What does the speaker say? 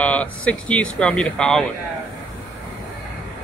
60 square meter per hour.